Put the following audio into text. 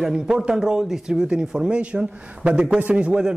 An important role distributing information, but the question is whether